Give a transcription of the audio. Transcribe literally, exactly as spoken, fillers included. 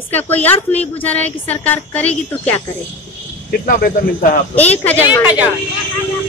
इसका कोई अर्थ नहीं बुझा रहा है कि सरकार करेगी तो क्या करेगी। कितना वेतन मिलता है आप? एक हजार।